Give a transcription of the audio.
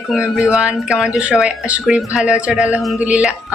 Everyone, কেমন আছো সবাই? আশা করি ভালো আছো। আর আলহামদুলিল্লাহ।